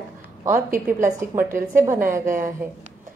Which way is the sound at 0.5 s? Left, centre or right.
Right.